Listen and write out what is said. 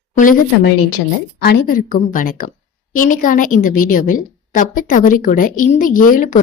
உலக தமிழ் நெஞ்சங்கள் அனைவருக்கும் வணக்கம். இன்னைக்கான இந்த வீடியோவில் தப்பு தவறி கூட இந்த 7